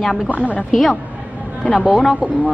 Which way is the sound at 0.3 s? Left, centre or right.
Left.